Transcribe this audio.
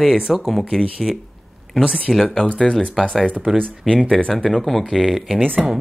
De eso, como que dije, no sé si a ustedes les pasa esto, pero es bien interesante, ¿no? Como que en ese momento